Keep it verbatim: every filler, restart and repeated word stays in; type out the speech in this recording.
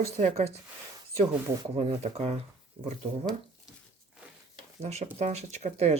Просто якась з цього боку вона така бордова. Наша пташечка теж.